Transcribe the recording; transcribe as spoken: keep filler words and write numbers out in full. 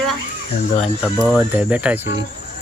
એમ જો, એમ તો બધા બેઠા છે.